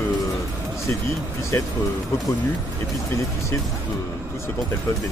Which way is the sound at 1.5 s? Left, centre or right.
Left.